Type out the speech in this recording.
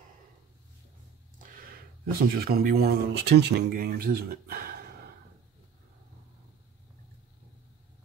This one's just going to be one of those tensioning games, isn't it?